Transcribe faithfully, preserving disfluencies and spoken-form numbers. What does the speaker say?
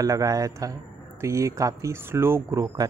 लगाया था तो ये काफ़ी स्लो ग्रो कर।